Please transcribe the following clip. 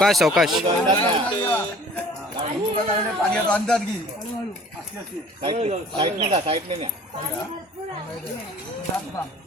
सावकाश सावकाश. अंदाज घे. साईडने जा, साईडने न्या.